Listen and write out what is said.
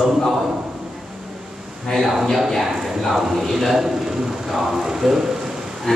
Sớm tối hay là ông giáo già chạnh lòng nghĩ đến những học trò ngày trước.